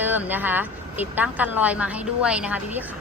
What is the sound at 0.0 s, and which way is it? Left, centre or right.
A woman's voice, centre.